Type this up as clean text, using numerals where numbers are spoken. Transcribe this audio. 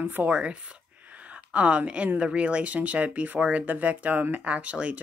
And forth in the relationship before the victim actually